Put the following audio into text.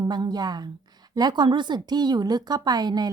บางอย่าง และความรู้สึกที่อยู่ลึกเข้าไปใน